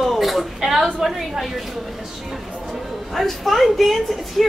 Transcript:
And I was wondering how you were doing with the shoes, too. I was fine dancing. It's here.